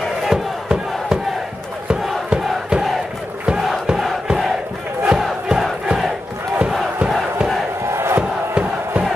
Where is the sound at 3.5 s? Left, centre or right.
Centre.